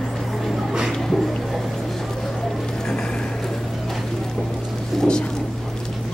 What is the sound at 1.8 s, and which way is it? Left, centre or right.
Vehicle, centre.